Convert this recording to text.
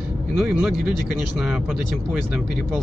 Ну и многие люди, конечно, под этим поездом переползли.